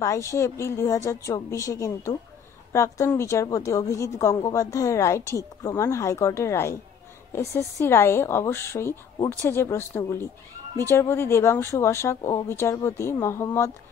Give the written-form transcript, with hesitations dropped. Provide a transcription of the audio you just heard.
22শে April 2024-এ কিন্তু প্রাক্তন বিচারপতি অভিজিৎ গঙ্গোপাধ্যায়ের রায় ঠিক, প্রমাণ হাইকোর্টের রায়ে। এসএসসি রায়ে অবশ্যই উঠছে যে প্রশ্নগুলি। বিচারপতি দেবাংশু বসাক ও বিচারপতি মোহাম্মদ।